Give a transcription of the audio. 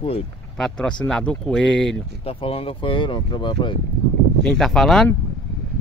Coelho. Patrocinador Coelho. Quem tá falando é o Ferreirão, que trabalha pra ele. Quem tá falando?